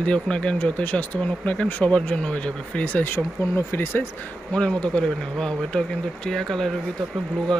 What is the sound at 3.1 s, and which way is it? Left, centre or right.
Speech, left.